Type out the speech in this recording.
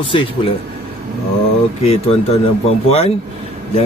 Sausage pula. Okey, tuan-tuan dan puan-puan.